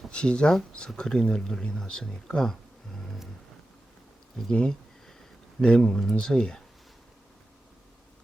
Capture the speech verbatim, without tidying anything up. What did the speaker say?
시작 스크린을 눌러놨으니까 음, 이게 내 문서에.